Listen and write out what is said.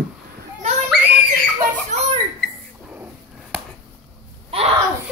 No, I need to go change my shorts. Ow!